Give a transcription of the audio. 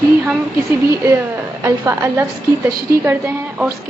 हम किसी भी लफ्ज़ की तशरीह करते हैं और उसके।